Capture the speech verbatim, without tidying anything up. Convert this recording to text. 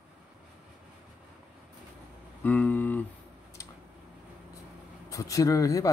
음, 조치를 해봤.